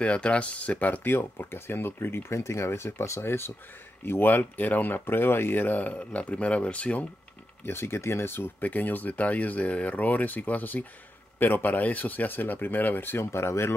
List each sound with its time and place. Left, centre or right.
0.0 s speech: left
1.0 s speech: left
7.6 s speech: left
13.2 s speech: left